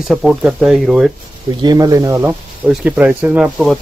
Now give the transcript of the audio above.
Support करता है hero 8, तो ये मैं लेने वाला हूँ। और इसकी प्राइसेस मैं आपको बता।